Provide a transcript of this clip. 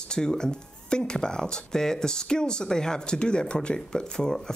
To and think about the skills that they have to do their project, but for a